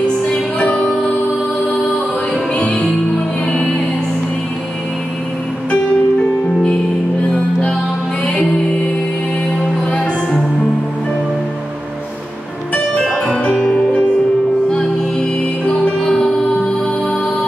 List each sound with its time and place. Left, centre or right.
0.3 s music: left
2.5 s music: left
5.7 s music: left
9.8 s music: centre
12.9 s music: centre